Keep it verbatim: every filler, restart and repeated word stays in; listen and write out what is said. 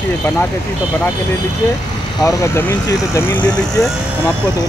बना के चाहिए तो बना के ले लीजिए, और अगर ज़मीन चाहिए तो ज़मीन ले लीजिए। हम आपको दोनों।